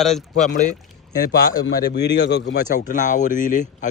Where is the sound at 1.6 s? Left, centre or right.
Left.